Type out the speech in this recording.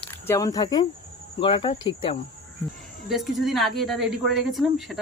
যেমন থাকে গড়াটা ঠিক তেমন। বেশ কিছুদিন আগে এটা রেডি করে রেখেছিলাম, সেটা।